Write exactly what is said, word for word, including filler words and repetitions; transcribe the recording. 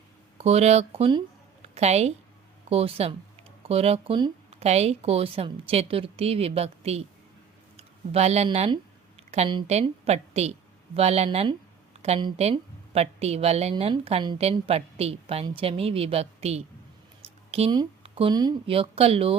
కొరకున్ కై కోసం, కొరకున్ కై కోసం చతుర్థి విభక్తి. వలనన్ కంటెన్ పట్టి, వలనన్ కంటెన్ పట్టి, వలనన్ కంటెన్ పట్టి పంచమి విభక్తి. కిన్ కున్ యొక్క లో.